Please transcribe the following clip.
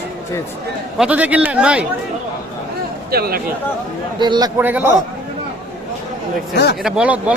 ঠিক আছে। কত দিয়ে কিনলেন ভাই? 1.5 লাখ পড়ে গেল। দেখছেন, এটা বলদ।